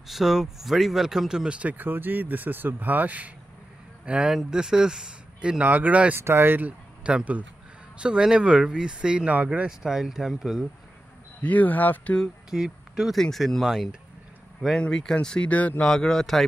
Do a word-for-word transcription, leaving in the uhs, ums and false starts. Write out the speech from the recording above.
So very welcome to Mister Koji. This is Subhash and this is a Nagara style temple. So whenever we say Nagara style temple, you have to keep two things in mind when we consider Nagara type.